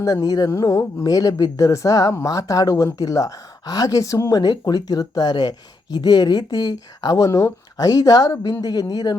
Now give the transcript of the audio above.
ನೀರನ್ನು ಮೇಲೆ ಬಿದ್ದರೂ ಸಹ ಮಾತಾಡುವಂತಿಲ್ಲ, ಹಾಗೆ ಸುಮ್ಮನೆ ಕುಳಿತಿರುತ್ತಾರೆ. ಇದೇ ರೀತಿ ಅವನು ಐದಾರು ಬಿಂದಿಗೆ ನೀರನ್ನು.